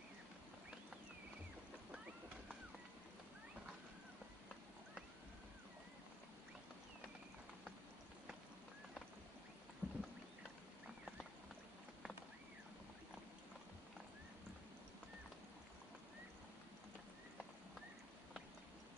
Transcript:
(no speech)